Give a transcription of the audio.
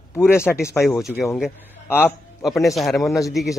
पूरे सेटिस्फाई हो चुके होंगे। आप अपने शहर में नज़दीकी।